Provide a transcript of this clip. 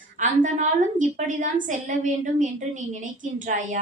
அந்த நாளும் இப்படிதான் செல்ல வேண்டும் என்று நீ நினைக்கின்றாயா?